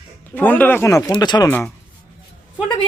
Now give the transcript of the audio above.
ফোনটা রাখো না, ফোনটা ছাড়ো না। ফোনটা।